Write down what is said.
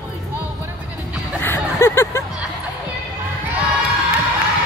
Oh, what are we gonna do?